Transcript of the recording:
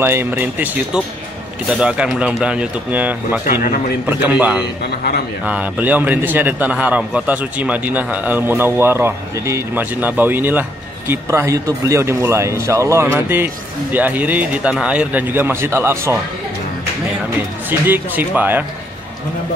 Mulai merintis YouTube. Kita doakan mudah-mudahan YouTube-nya makin berkembang. Dari tanah haram ya. Nah, beliau merintisnya dari tanah haram, kota suci Madinah Al-Munawwarah. Jadi di Masjid Nabawi inilah kiprah YouTube beliau dimulai. Insya Allah nanti diakhiri di tanah air dan juga Masjid Al-Aqsa. Amin, amin. Sidik Sipa ya.